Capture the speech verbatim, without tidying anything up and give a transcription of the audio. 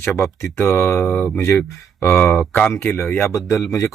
बाबतीत अ, म्हणजे अ, काम केलं याबद्दल म्हणजे.